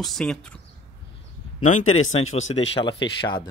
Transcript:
Centro. Não é interessante você deixá-la fechada.